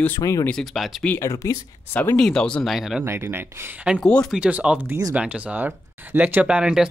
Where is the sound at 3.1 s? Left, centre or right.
Right.